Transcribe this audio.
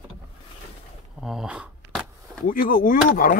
이거 우유 바로.